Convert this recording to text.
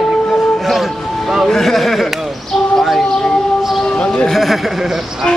No. Fire,